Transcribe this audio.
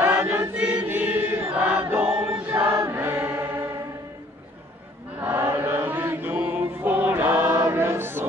Ne finira donc jamais. Malheur, ils nous font la leçon.